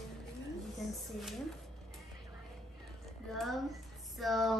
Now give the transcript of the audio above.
You can see them. So.